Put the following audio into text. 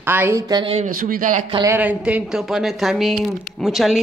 Ahí tenéis subida la escalera, intento poner también muchas.